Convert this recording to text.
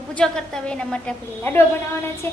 પૂજા કરતા હોય એના માટે આપણે લાડવા બનાવવાના છે.